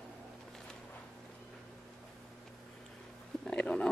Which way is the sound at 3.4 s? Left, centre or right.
Centre.